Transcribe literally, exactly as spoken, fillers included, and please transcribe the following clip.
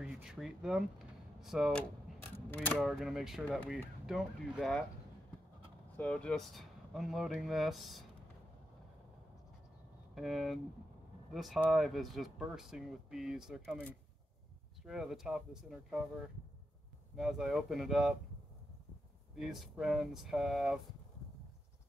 You treat them. So we are gonna make sure that we don't do that. So just unloading this, and this hive is just bursting with bees. They're coming straight out of the top of this inner cover. And as I open it up, these friends have